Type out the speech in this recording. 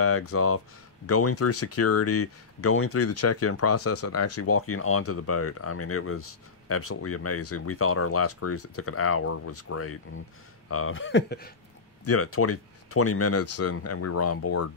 Bags off, going through security, going through the check-in process, and actually walking onto the boat. I mean, it was absolutely amazing. We thought our last cruise that took an hour was great, and 20 minutes and we were on board.